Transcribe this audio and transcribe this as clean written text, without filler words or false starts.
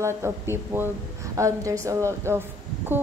Lot of people, there's a lot of.